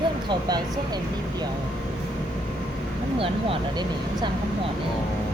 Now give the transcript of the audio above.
เทิร์นเข้าปากซอยนิดเดียว มันเหมือนฮอดแล้วเดะนี่ มันส่ำคำฮอดนี่ อ๋อ